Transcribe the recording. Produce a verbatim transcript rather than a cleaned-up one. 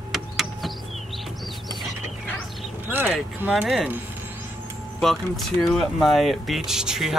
Hi, come on in. Welcome to my beach treehouse.